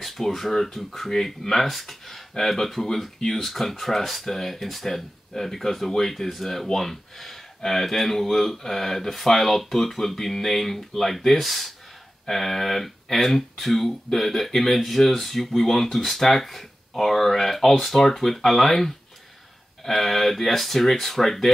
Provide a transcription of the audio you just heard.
Exposure to create mask, but we will use contrast instead because the weight is 1. Then we will the file output will be named like this, and to the images we want to stack are all start with align. The asterisk right there.